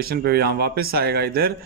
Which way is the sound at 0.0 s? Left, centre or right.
Right.